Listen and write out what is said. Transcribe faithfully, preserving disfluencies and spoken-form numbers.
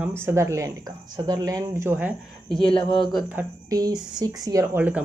हम सदरलैंड का। सदरलैंड जो है ये लगभग thirty six year old.